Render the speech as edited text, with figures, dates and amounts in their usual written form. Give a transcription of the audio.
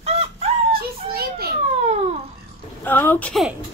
She's sleeping. Okay.